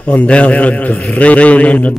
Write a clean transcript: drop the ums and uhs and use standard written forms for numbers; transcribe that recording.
On der grenen.